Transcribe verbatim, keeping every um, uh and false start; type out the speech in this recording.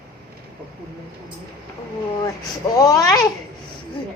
ขอบคุณเลย โอ้ย โอ้ย